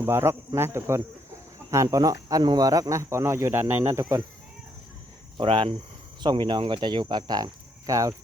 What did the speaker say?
บารักนะทุกคน หานปอเนาะอันมูบารักนะปอเนาะอยู่ด้านในนะทุกคน ร้านส่งพี่น้องก็จะอยู่ปากทางก้าว